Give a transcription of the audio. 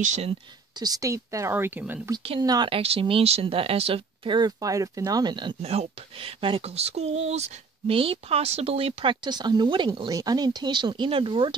To state that argument. We cannot actually mention that as a verified phenomenon. Nope. Medical schools may possibly practice unwittingly, unintentionally, inadvertently.